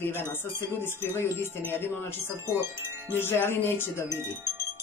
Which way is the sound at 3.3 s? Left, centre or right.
Left.